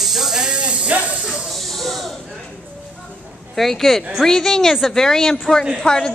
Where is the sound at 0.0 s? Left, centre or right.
Centre.